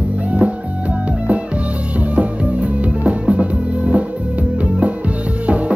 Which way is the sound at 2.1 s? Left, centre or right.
Right.